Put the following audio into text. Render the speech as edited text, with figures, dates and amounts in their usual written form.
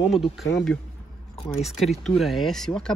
Do câmbio com a escritura S, o